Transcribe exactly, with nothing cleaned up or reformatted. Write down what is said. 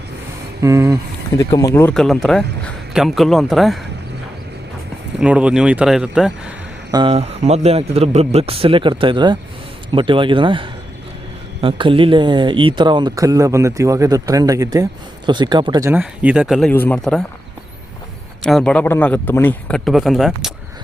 ಇದಕ್ಕೆ ಮಂಗಳೂರು ಕಲ್ಲು ಅಂತಾರೆ, ಕೆಂಪು ಕಲ್ಲು ಅಂತಾರೆ. ನೋಡ್ಬೋದು ನೀವು, ಈ ಥರ ಇರುತ್ತೆ. ಮೊದಲು ಏನಾಗ್ತಿದ್ರು, ಬ್ರಿ ಬ್ರಿಕ್ಸಲ್ಲೇ ಕಟ್ತಾಯಿದ್ರು. ಬಟ್ ಇವಾಗ ಇದನ್ನು ಕಲ್ಲಿಲೆ ಈ ಥರ ಒಂದು ಕಲ್ಲು ಬಂದೈತಿ. ಇವಾಗ ಇದು ಟ್ರೆಂಡ್ ಆಗೈತಿ. ಸೊ ಸಿಕ್ಕಾಪಟ್ಟೆ ಜನ ಇದೇ ಕಲ್ಲ ಯೂಸ್ ಮಾಡ್ತಾರೆ. ಅಂದ್ರೆ ಬಡ ಬಡನ ಆಗುತ್ತೆ ಮನೆ ಕಟ್ಬೇಕಂದ್ರೆ.